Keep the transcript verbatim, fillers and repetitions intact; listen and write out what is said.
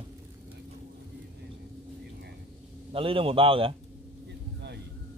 Đã lấy được một bao rồi á?